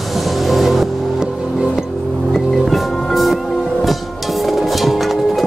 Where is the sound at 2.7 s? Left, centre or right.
Centre.